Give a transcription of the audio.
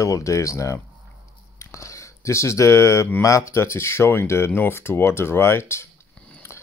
Several days now. This is the map that is showing the north toward the right.